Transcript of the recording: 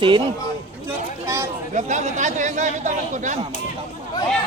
สิน เกือบตามสไตล์ตัวเองเลยไม่ต้องกดดัน